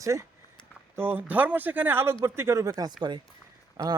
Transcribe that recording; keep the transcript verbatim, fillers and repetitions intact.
তো ধর্ম সেখানে আলোকবর্তিকা রূপে কাজ করে।